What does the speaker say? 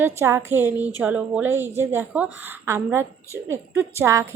চা খেয়ে নিই চলো বলে এই যে দেখো আমরা একটু চা।